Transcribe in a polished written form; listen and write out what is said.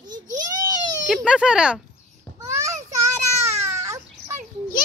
कितना सारा? बहुत सारा। ये।